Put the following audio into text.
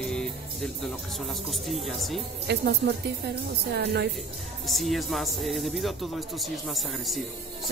De lo que son las costillas, ¿sí? ¿Es más mortífero? O sea, no hay... Sí, es más, debido a todo esto, sí es más agresivo.